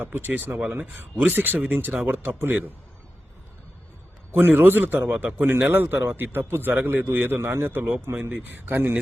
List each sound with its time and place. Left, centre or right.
0.0 s a man's voice: right
4.3 s a man's voice: right